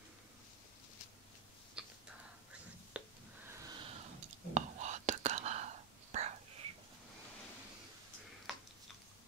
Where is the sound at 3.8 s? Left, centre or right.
Right.